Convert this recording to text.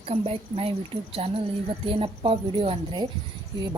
Welcome back my YouTube channel. ಇವತ್ತೇನಪ್ಪ video ಅಂದರೆ, ಈ.